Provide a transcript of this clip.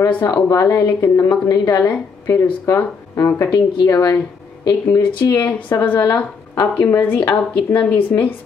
थोड़ा सा उबाला है लेकिन नमक नहीं डाला है, फिर उसका कटिंग किया हुआ है। एक मिर्ची है सब्ज़ वाला, आपकी मर्ज़ी आप कितना भी इसमें।